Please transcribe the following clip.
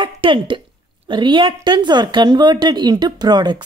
Reactants are converted into products.